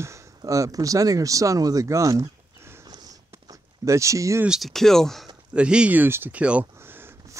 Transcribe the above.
Presenting her son with a gun that she used to kill, that he used to kill.